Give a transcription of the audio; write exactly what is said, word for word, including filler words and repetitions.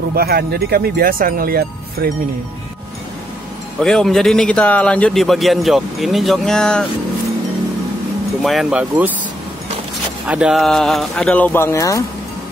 Perubahan. Jadi kami biasa ngelihat frame ini. Oke Om, jadi ini kita lanjut di bagian jok. Ini joknya lumayan bagus. Ada ada lubangnya.